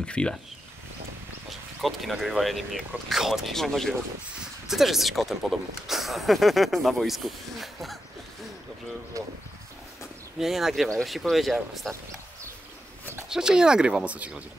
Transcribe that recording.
Chwilę. Kotki nagrywa, ja nie mnie. Kotki są ładniejsze niż ja. Ty też jesteś kotem podobno. Na boisku. Dobrze by było. Mnie nie nagrywa, już ci powiedziałem ostatnio. Że cię nie nagrywam, o co ci chodzi.